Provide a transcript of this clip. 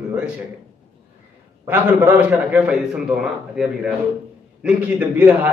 Waa in sheegay. Waxaa kaloo barnaamijkan aan kaga faa'iidaysan doonaa, haddii aba yihahdo, ninkii dambiilaha.